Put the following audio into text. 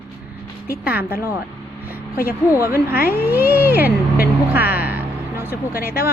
ติดตามตลอด ข้อยอยากฮู้ว่าแม่นไผเป็นผู้ฆ่าน้องชมพู่กันแน่ แต่ว่า